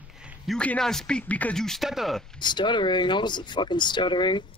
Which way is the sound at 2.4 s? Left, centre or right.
Centre.